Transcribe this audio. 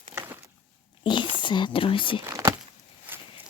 І все, друзі.